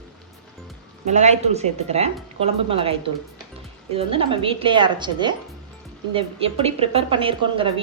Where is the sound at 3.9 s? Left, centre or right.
Centre.